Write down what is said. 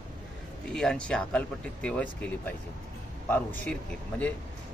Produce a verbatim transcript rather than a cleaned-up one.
ती यांची हकालपट्टी तेव्हाच केली पाहिजे, फार उशीर केली म्हणजे.